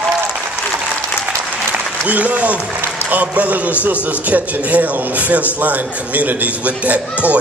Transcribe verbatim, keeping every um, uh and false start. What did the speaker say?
We love our brothers and sisters catching hell in fence line communities with that poison.